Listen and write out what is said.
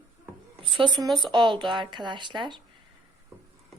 Sosumuz oldu arkadaşlar.